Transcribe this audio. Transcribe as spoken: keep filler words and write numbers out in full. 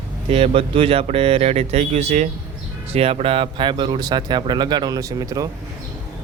તે બધું જ આપણે રેડી થઈ ગયું છે, જે આપણા ફાઇબર વુડ સાથે આપણે લગાડવાનું છે મિત્રો.